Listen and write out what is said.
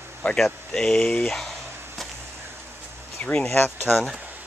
I got a 3.5 ton.